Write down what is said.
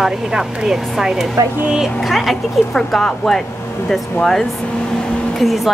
He got pretty excited, but I think he forgot what this was, because he's